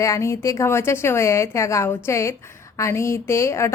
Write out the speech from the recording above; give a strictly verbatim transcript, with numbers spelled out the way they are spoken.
आणि इथे गव्हाच्या शेवया आहेत, ह्या गावच्या आहेत. आणि इथे.